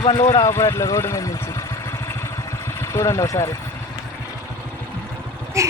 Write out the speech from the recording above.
బండ్లు కూడా ఆపడట్లేదు రోడ్డు మీద నుంచి. చూడండి ఒకసారి.